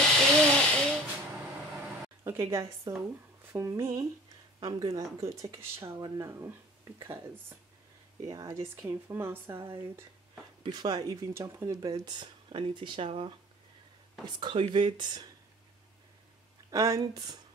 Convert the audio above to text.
Okay guys, so for me, I'm gonna go take a shower now because yeah, I just came from outside. Before I even jump on the bed, I need to shower. It's COVID and